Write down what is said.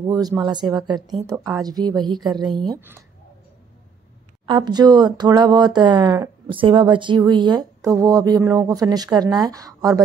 वो माला सेवा करती हैं, तो आज भी वही कर रही हैं। अब जो थोड़ा बहुत सेवा बची हुई है तो वो अभी हम लोगों को फिनिश करना है और।